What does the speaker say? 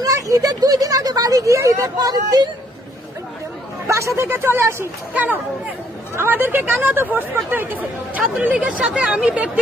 আমরা ঈদের 2 দিন আগে বাড়ি গিয়ে ঈদের পরের দিন বাসা থেকে চলে আসি। কেন আমাদেরকে কেন এত ফোর্স করতে হইতেছে? ছাত্রলীগের সাথে আমি ব্যক্তি।